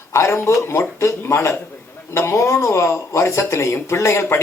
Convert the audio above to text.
அரும்பு, மொட்டு, மலர், இந்த 3 வருஷத்திலையும் பிள்ளைகள்.